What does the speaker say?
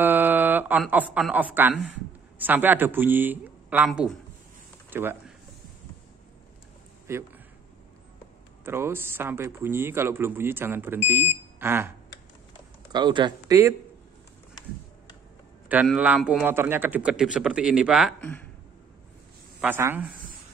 On off on off kan sampai ada bunyi lampu. Coba. Ayo. Terus sampai bunyi, kalau belum bunyi jangan berhenti. Nah, kalau udah tit dan lampu motornya kedip-kedip seperti ini, Pak. Pasang.